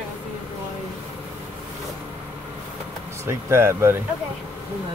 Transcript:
Sleep tight, buddy. Okay.